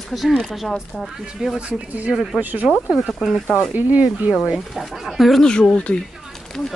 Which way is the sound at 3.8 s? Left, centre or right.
Right.